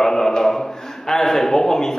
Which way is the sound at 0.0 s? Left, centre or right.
Centre.